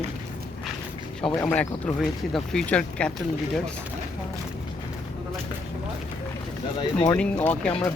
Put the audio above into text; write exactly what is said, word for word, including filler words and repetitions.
সবাই আমরা একত্র হয়েছি, the future cattle leaders. Morning ওয়াকে আমরা।